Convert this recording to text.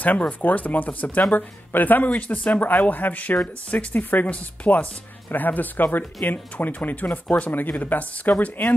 September, of course, the month of September. By the time we reach December, I will have shared 60 fragrances plus that I have discovered in 2022. And of course, I'm going to give you the best discoveries and